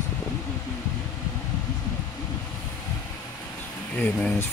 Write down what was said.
Yeah, man, it's